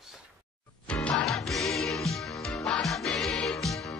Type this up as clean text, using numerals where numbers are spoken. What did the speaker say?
Para ti, para mí.